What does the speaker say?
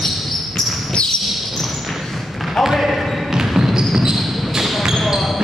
後面。